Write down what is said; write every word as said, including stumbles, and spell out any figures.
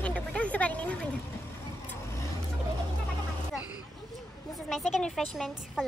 This is my second refreshment for.